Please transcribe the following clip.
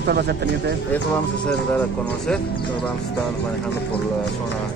Va a ser, teniente? Eso vamos a hacer dar a conocer, nos vamos a estar manejando por la zona.